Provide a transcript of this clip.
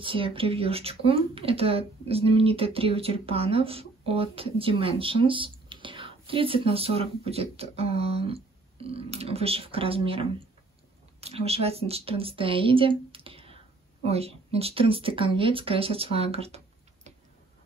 Превьюшечку. Это знаменитое трио тюльпанов от Dimensions. 30 на 40 будет вышивка размером. Вышивается на 14 аиде. Ой, на 14 конве, скорее всего, Цвайгарт.